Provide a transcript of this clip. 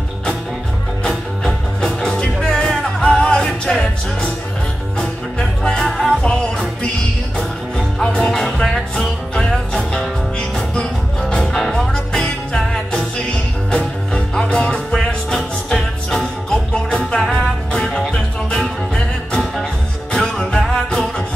Deep in the heart of Texas, but that's where I wanna be. I wanna back some glass, you boots. I wanna be tied to sea. I want a Western Stetson, go 45 with a pistol in my hand. Come alive, gonna.